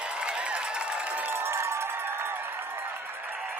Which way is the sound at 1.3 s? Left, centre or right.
Right.